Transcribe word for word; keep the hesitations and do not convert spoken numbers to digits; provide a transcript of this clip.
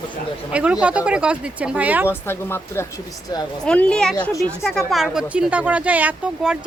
এগুলো কত করে গজ দিচ্ছেন ভাইয়া? গজ থাকবে মাত্র একশো বিশ টাকা গজ। অনলি একশো বিশ টাকা পার গজ। চিন্তা করা যায়, এত গর্জিয়াস।